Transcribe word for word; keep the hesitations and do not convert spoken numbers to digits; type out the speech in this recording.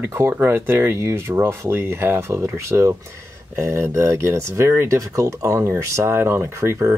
Quart right there, used roughly half of it or so. And uh, again, it's very difficult on your side on a creeper.